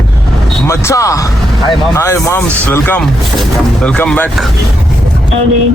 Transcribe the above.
ಮಚ್ಚ. Hi mom. Hi moms, welcome, welcome back.